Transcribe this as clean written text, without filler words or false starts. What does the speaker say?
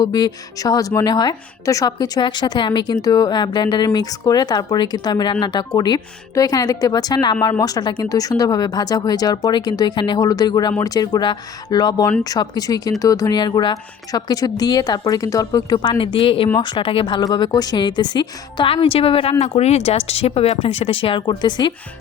খুবই সহজ মনে হয়। তো সব কিছু একসাথে আমি কিন্তু ব্লেন্ডারে মিক্স করে তারপরে কিন্তু আমি রান্নাটা করি। তো এখানে দেখতে পাচ্ছেন আমার মশলাটা কিন্তু সুন্দরভাবে ভাজা হয়ে যাওয়ার পরে কিন্তু এখানে হলুদের গুঁড়া, মরিচের গুঁড়া, লবণ সব কিছুই কিন্তু ধনিয়ার গুঁড়া সব কিছু দিয়ে তারপরে কিন্তু অল্প একটু পানি দিয়ে এই মশলাটাকে ভালোভাবে কষিয়ে নিতেছি। তো আমি যেভাবে রান্না করি জাস্ট সেভাবে আপনাদের সাথে শেয়ার করতেছি।